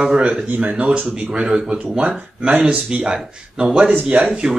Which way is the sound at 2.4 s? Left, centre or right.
Right.